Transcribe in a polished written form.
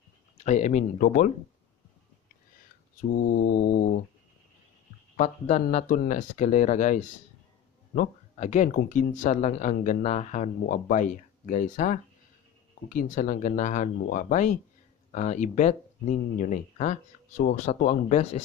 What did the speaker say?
Ay, I mean double. So patdan naton na eskalera, guys, no? Again, kung kinsa lang ang ganahan mo abay, guys, ha. Kung kinsa lang ganahan mo abay, i-bet ninyo ni, ha. So sa to ang best.